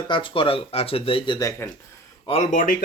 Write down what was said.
কাজ করা আছে, এই যে দেখেন অল বডি।